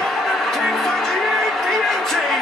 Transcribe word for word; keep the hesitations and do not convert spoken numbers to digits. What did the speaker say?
Pickford, you beauty!